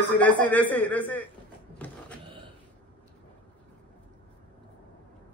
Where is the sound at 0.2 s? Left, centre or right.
Centre.